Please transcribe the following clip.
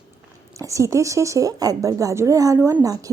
শীতের শেষে একবার গাজরের হালুয়া না খেলে।